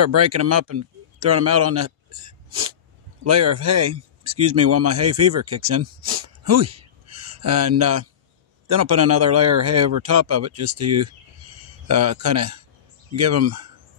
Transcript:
Start breaking them up and throwing them out on that layer of hay. Excuse me while my hay fever kicks in. Hooey. And then I'll put another layer of hay over top of it just to kind of give them